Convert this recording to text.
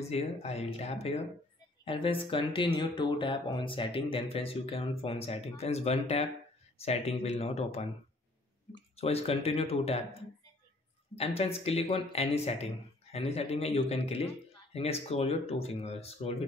Here I will tap here, and friends, continue to tap on setting. Then friends, you can on phone setting. Friends, one tap setting will not open, so it's continue to tap. And friends, click on any setting. Any setting you can click and scroll your two fingers, scroll with.